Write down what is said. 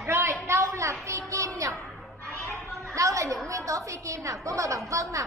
Rồi, đâu là phi kim nhỉ? Đâu là những nguyên tố phi kim nào? Cô mời bạn Vân nào.